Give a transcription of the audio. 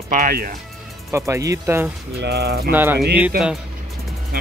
Papaya. Papayita. La naranjita.